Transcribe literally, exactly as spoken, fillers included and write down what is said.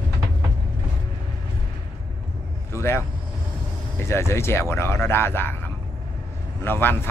Chú thấy không? Bây giờ giới trẻ của nó nó đa dạng lắm, nó văn.